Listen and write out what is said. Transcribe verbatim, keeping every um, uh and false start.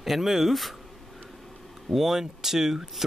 And move. One, two, three.